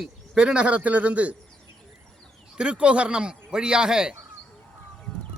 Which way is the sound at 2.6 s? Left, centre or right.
Centre.